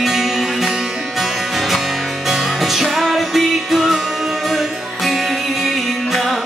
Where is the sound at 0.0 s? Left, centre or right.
Centre.